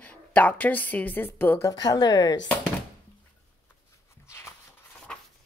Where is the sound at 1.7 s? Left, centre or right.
Left.